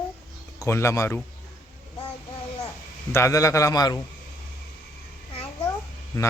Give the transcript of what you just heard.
कोणला मारू? दादाला कला मारू? ना.